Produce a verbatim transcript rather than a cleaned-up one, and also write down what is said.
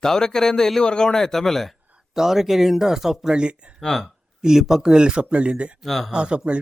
ತಾವರೆಕೆರೆಯಿಂದ ಎಲ್ಲಿ ವರ್ಗಾವಣೆ ಆಯ್ತು ಆಮೇಲೆ? ತಾವರೆಕೆರೆಯಿಂದ ಸೊಪ್ಪನಹಳ್ಳಿ. ಹಾ ಇಲ್ಲಿ ಪಕ್ಕದಲ್ಲಿ ಸೊಪ್ಪನಹಳ್ಳಿ ಇದೆ. ಹಾ ಆ ಸೊಪ್ಪನಹಳ್ಳಿ.